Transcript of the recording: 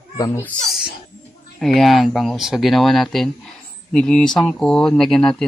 Bangus. Ayan, bangus. So ginawa natin, nilinisan ko, nilagyan natin.